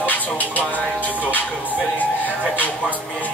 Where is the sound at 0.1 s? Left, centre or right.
Left.